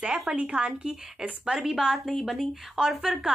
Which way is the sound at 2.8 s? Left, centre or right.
Right.